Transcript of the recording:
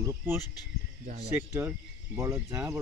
हाम्रो पोस्ट सेक्टरबाट जहाँबाट।